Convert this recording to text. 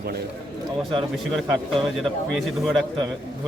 মানে অবশ্যই আরও বেশি করে খাটতে হবে, যেটা পেয়েছি ধরে রাখতে হবে।